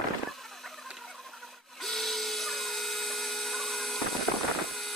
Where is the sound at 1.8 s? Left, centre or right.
Centre.